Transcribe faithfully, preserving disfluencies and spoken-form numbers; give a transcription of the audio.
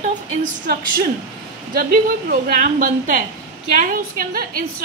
Of instruction. जब भी कोई प्रोग्राम बनता है, क्या है उसके अंदर?